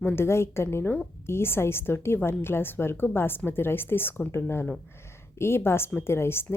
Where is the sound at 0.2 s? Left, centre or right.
Left.